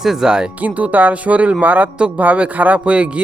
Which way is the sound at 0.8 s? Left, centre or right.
Right.